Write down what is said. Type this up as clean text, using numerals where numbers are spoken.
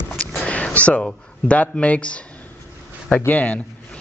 So that makes, again,